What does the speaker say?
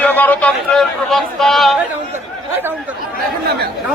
গণতন্ত্রের প্রবক্তা।